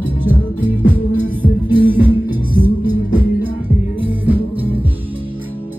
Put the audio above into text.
चलती तू है स्विफ्ट भी, स्कूटर तेरा गियर।